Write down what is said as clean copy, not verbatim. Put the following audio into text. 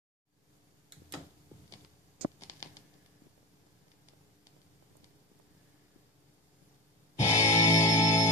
(no speech)